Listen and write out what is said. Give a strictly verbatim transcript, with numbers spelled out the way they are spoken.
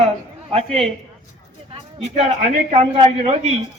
असे इतर अनेक कामगार विरोधी.